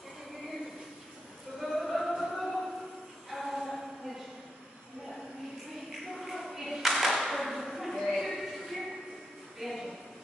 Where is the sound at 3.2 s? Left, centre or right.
Centre.